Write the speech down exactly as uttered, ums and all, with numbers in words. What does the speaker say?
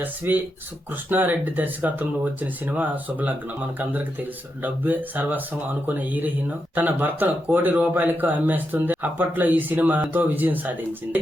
SV Krishna Reddy దర్శకత్వంలో వచ్చిన cinema Subhalagnam మనకందరికి తెలుసు. డబ్బే సర్వస్వం అనుకునే హీరోయిన్ తన భర్తను కోటి రూపాయలకు అమ్మేస్తుంది. అప్పట్లో ఈ సినిమా ఎంతో విజయం సాధించింది.